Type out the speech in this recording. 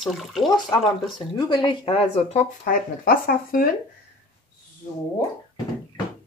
So groß, aber ein bisschen hügelig. Also Topf halb mit Wasser füllen. So.